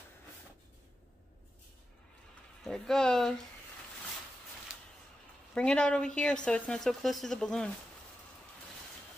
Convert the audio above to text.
There it goes. Bring it out over here so it's not so close to the balloon.